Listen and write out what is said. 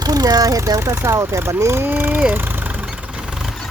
คุณย่าเฮ็ดหยังแต่เช้าแท้บัดนี้